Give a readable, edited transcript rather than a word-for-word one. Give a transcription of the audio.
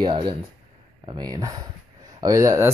Yeah, I didn't. I mean, that's.